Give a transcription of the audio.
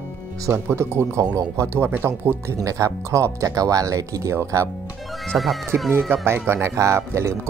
ส่วนพุทธคุณของหลวงพ่อทวดไม่ต้องพูดถึงนะครับ ครอบจักรวาลเลยทีเดียวครับ สำหรับคลิปนี้ก็ไปก่อนนะครับ อย่าลืมก